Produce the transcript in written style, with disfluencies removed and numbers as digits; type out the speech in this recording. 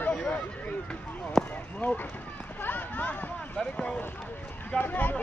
Let it go. You gotta cover.